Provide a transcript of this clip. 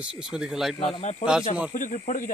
उसमें दिखे लाइट मार, मैं फोटो खिंचाता हूँ, फोटो खिंचा।